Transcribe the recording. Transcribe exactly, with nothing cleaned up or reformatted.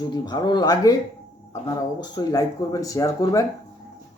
যদি ভালো লাগে আপনারা অবশ্যই লাইক করবেন, শেয়ার করবেন।